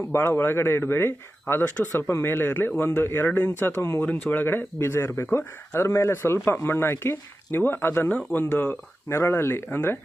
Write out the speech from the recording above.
ಭಾಳ ಒಳಗಡೆ ಇಡಬೇಡಿ, ಆದಷ್ಟು ಸ್ವಲ್ಪ ಮೇಲೆ ಇರಲಿ. ಒಂದು 2 ಇಂಚು ಅಥವಾ 3 ಇಂಚು ಒಳಗಡೆ ಬೀಜ ಇರಬೇಕು. ಅದ್ರ ಮೇಲೆ ಸ್ವಲ್ಪ ಮಣ್ಣು ಹಾಕಿ ನೀವು ಅದನ್ನು ಒಂದು ನೆರಳಲ್ಲಿ, ಅಂದರೆ.